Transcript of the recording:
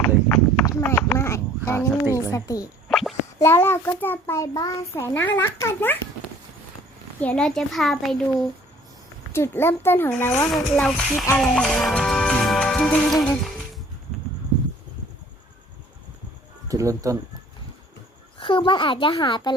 เลย ไม่ไม่ตอนนี้ไม่มีสติ แล้วเราก็จะไปบ้านแสนน่ารักกันนะ เดี๋ยวเราจะพาไปดูจุดเริ่มต้นของเราว่าเราคิดอะไรของเรา จุดเริ่มต้น คือมันอาจจะหายไป